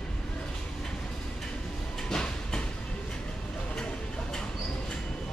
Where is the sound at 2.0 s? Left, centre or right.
Centre.